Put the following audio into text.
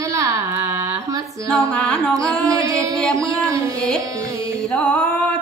ꞌNọng à ꞌnọng ơi, ꞌdệt ꞌviạk ꞌmướng ế pi lo,